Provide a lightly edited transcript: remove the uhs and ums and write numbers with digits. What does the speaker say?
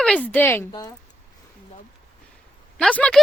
Весь день. Да. Да. На смаки.